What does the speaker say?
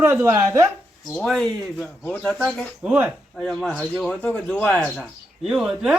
જોવા આયા હતા? હોય હોત હતા કે? હોય. અહીંયા અમારે હજુ હતો કે જોવા આવ્યા હતા. એવું હતું?